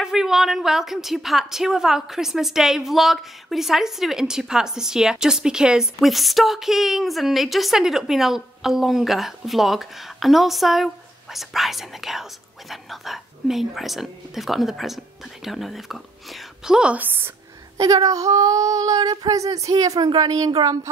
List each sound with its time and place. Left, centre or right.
0.0 s a woman's voice: centre
17.7 s child singing: right